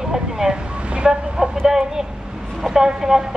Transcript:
始め、被爆拡大に加担しました。